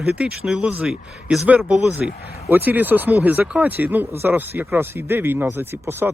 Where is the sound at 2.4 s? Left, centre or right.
Right.